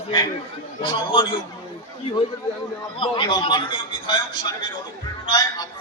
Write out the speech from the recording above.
সম্মানীয় এবং মাননীয় বিধায়ক সাহেবের অনুপ্রেরণায়।